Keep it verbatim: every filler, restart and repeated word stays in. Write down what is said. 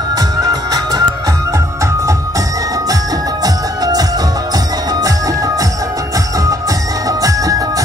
(no speech)